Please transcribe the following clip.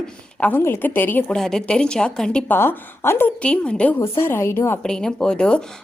அவங்களுக்கு தெரியக்கூடாது, தெரிஞ்சால் கண்டிப்பாக அந்த டீம் வந்து உஷாராயிடும் அப்படின்னு போதும்.